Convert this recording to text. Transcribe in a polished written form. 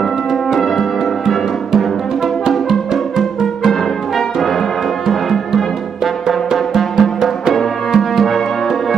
(no speech)